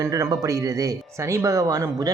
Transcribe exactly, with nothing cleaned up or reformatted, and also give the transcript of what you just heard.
என்று நம்பப்படுகிறது. சனி பகவானும் புதன்.